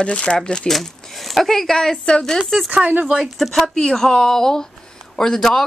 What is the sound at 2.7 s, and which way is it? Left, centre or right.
Speech, right.